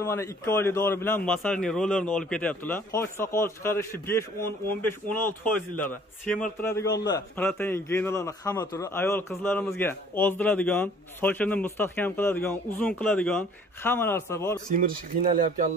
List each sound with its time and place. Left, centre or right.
0.0 s a man's voice: centre
14.8 s speech: right